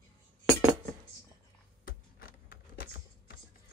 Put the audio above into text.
(no speech)